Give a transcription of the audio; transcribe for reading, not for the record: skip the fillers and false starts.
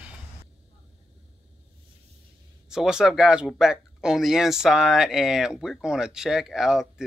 So what's up, guys? We're back on the inside and we're going to check out